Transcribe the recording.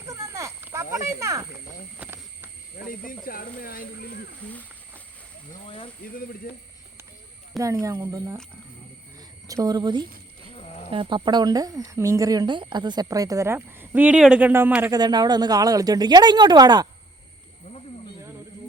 ഇതാണ് ഞാൻ കൊണ്ടുവന്ന ചോറ് പൊതി. പപ്പടമുണ്ട്, മീൻകറിയുണ്ട്, അത് സെപ്പറേറ്റ് തരാം. വീഡിയോ എടുക്കേണ്ടവന്മാരൊക്കെ തേണ്ട അവിടെ ഒന്ന് കാള കളിച്ചോണ്ടിരിക്കുക. എടാ ഇങ്ങോട്ട് വാടാ.